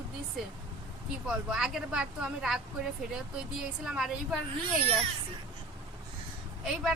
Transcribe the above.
দিছে, কি বলবো। আগের বার তো আমি রাগ করে ফেরত দিয়েছিলাম, আর এইবার নিয়েই আসছি। এইবার।